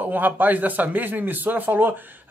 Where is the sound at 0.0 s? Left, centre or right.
Right.